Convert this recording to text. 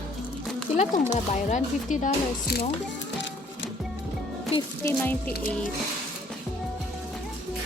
Pila tong nabayaran? $50, no? 50.98.